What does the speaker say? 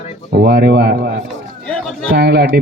वा रे वा, चांगला.